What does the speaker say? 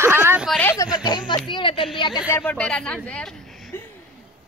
Ah, por eso, porque es imposible, tendría que ser volver a nacer.